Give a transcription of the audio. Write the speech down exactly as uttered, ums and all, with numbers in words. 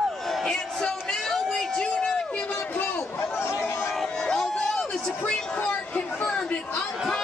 And so now we do not give up hope. Although the Supreme Court confirmed it.